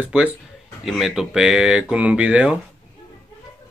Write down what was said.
Después y me topé con un video.